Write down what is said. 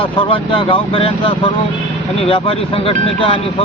सर्वांच्या गावकऱ्यांचा सर्व आणि व्यापारी संघटनेच्या आणि सर्व.